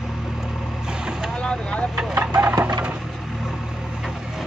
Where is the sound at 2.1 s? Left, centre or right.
Right.